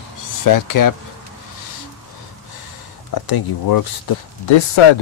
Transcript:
Fatcab. I think it works. This side